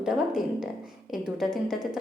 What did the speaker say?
বা 3টা। এই 2টা 3টাতে।